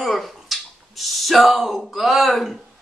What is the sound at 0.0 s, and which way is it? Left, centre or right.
Finger snapping, centre.